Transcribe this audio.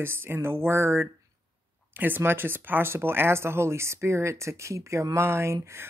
In the word as much as possible. Ask the Holy Spirit to keep your mind.